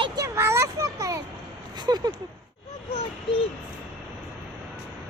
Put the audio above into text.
मलाच नाही कळत.